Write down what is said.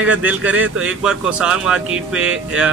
का दिल करे तो एक बार कोहसार मार्केट पे।